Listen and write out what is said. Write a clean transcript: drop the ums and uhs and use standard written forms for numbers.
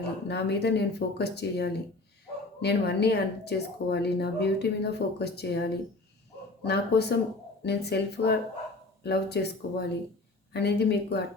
నా మీద నేను ఫోకస్ చేయాలి, నేను మనీ ఎర్న్ చేసుకోవాలి, నా బ్యూటీ మీద ఫోకస్ చేయాలి, నా కోసం నేను సెల్ఫ్గా లవ్ చేసుకోవాలి అనేది మీకు.